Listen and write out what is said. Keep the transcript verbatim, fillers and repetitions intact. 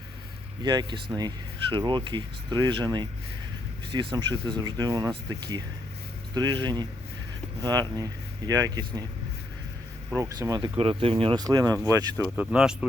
Якісний, широкий, стрижений. Всі самшити завжди у нас такі стрижені, гарні, якісні. Проксима декоративні рослини. От бачите, от одна штучка.